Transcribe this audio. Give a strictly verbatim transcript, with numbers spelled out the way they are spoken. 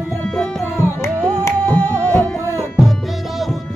लगता हो। मैं।